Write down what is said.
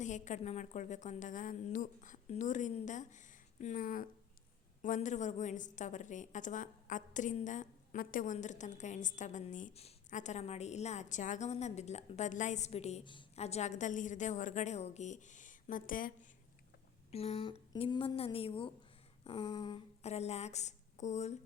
ಹೇಗೆ ಕಡಿಮೆ ಮಾಡಿಕೊಳ್ಬೇಕು ಅಂದಾಗ 100ರಿಂದ 1ರವರೆಗೂ ಎಣಿಸ್ತಾ ಬರ್ರಿ, ಅಥವಾ 10ರಿಂದ ಮತ್ತೆ 1ರ ತನಕ ಎಣಿಸ್ತಾ ಬನ್ನಿ. ಆ ಥರ ಮಾಡಿ. ಇಲ್ಲ ಆ ಜಾಗವನ್ನು ಬದಲಾಯಿಸ್ಬಿಡಿ, ಆ ಜಾಗದಲ್ಲಿ ಇರದೆ ಹೊರಗಡೆ ಹೋಗಿ. ಮತ್ತು ನಿಮ್ಮನ್ನು ನೀವು ರಿಲ್ಯಾಕ್ಸ್, ಕೂಲ್.